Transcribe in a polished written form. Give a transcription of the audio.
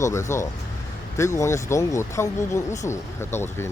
에서 대구광역시 동구 탕부분 우수했다고 적혀.